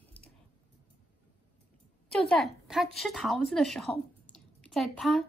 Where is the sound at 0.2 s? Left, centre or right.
Centre.